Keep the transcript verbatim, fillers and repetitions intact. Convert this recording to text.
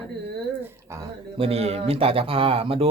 อ่ามื้อนี้มินตาจะพามาดู